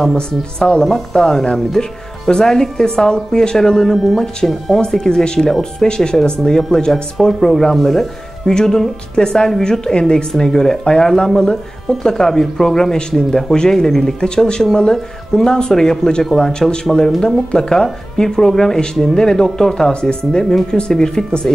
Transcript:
Sağlamak daha önemlidir. Özellikle sağlıklı yaş aralığını bulmak için 18 yaş ile 35 yaş arasında yapılacak spor programları vücudun kitlesel vücut endeksine göre ayarlanmalı. Mutlaka bir program eşliğinde hoca ile birlikte çalışılmalı. Bundan sonra yapılacak olan çalışmalarında mutlaka bir program eşliğinde ve doktor tavsiyesinde mümkünse bir fitness